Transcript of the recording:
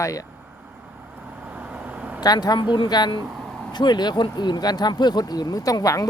อ่ะ การทำบุญการช่วยเหลือคนอื่น การทำเพื่อคนอื่นมึงต้องหวัง